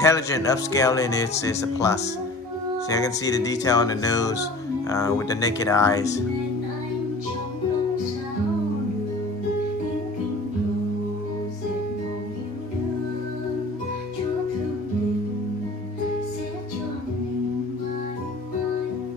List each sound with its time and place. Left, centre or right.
0.0 s speech: centre